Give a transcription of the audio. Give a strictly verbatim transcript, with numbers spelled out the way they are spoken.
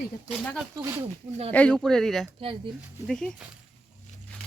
নাগাল তোকে দেখুন কোন জায়গা। এই উপরের ইরা। ফেস দিন। দেখি।